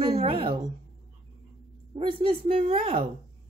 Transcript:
Monroe? Where's Miss Monroe?